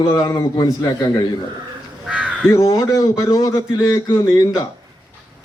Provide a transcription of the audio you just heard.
എന്നുള്ളതാണ് നമുക്ക് മനസ്സിലാക്കാൻ കഴിയുന്നത്. ഈ റോഡ് ഉപരോധത്തിലേക്ക് നീണ്ട.